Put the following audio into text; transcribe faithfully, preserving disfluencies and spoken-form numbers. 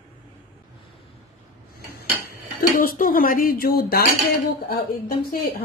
तो दोस्तों हमारी जो दाल है वो एकदम से।